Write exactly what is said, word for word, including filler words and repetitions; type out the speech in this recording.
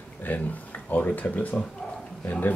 And oral tablets lah. And then.